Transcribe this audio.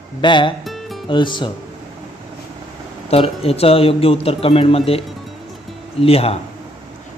बॅ अल्सर. तर याचं योग्य उत्तर कमेंटमध्ये लिहा.